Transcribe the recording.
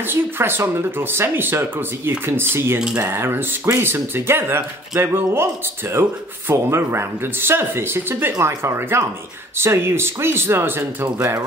As you press on the little semicircles that you can see in there and squeeze them together, they will want to form a rounded surface. It's a bit like origami. So you squeeze those until they're